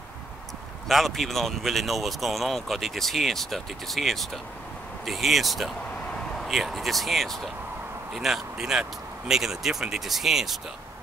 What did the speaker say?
A lot of people don't really know what's going on because they just hearing stuff. They just hearing stuff. They're hearing stuff. Yeah, they're just hearing stuff. They're not making a difference. They're just hearing stuff.